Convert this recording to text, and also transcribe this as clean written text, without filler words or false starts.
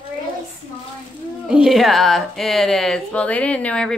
Really small. Yeah, it is. Well, they didn't know everybody.